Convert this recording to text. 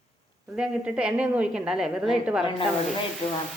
വെറുതെ അങ്ങ് ഇട്ടിട്ട് എണ്ണയൊന്നും ഒഴിക്കണ്ട അല്ലേ? വെറുതെ ഇട്ട് വറുത്താൽ മതി. വെറുതെ ഇട്ട്.